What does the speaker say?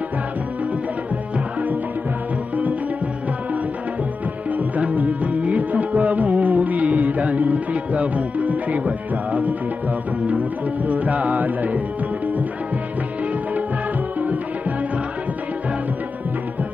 तनि विष्णु कहूँ वीरंचि कहूँ शिव शक्ति कहूँ सुसुरालय।